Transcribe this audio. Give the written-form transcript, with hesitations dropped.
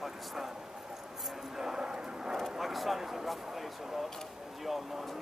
Pakistan. And Pakistan is a rough place, as you all know.